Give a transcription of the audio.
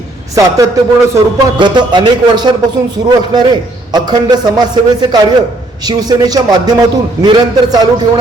सातत्यपूर्ण स्वरूपात गत अनेक वर्षांपासून सुरू असणारे अखंड समाजसेवेचे कार्य शिवसेनेच्या माध्यमातून निरंतर चालू ठेवणार.